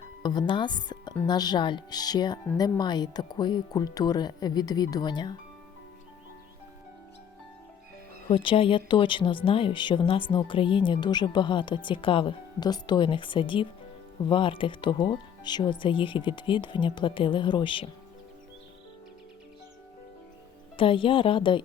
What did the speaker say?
В нас, на жаль, ще немає такої культури відвідування. Хоча я точно знаю, що в нас на Україні дуже багато цікавих, достойних садів, вартих того, що за їх відвідування платили гроші. Та я рада.